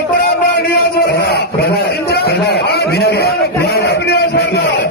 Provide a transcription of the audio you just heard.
ఉత్తరాంధ్ర నియోజకవర్గ. నియోజకవర్గ.